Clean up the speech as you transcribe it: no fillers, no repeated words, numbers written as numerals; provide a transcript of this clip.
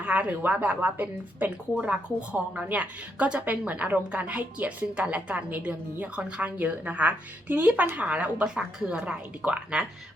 คะหรือว่าแบบว่าเป็นคู่รักคู่ครองแล้วเนี่ยก็จะเป็นเหมือนอารมณ์การให้เกียรติซึ่งกันและกันในเดือนนี้ค่อนข้างเยอะนะคะ ทีนี้ปัญหาและอุปสรรคคืออะไรดีกว่านะ